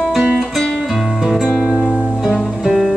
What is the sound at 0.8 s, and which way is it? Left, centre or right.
Music, centre.